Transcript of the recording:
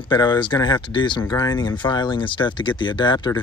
But I was going to have to do some grinding and filing and stuff to get the adapter to